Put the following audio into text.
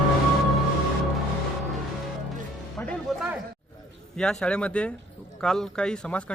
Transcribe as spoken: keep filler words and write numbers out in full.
पाटील बोलताय. या शाळेमध्ये काल काही समाज.